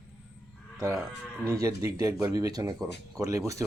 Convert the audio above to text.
তারা নিজের দিক দিয়ে একবার বিবেচনা করো, করলে বুঝতে।